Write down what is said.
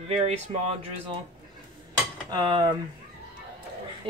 Very small drizzle.